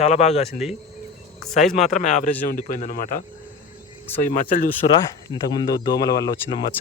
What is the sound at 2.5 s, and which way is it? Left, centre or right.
Speech, left.